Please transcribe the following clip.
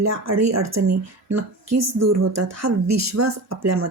अडीअडचणी नक्कीच दूर होतात, हा विश्वास आपल्यामध्ये.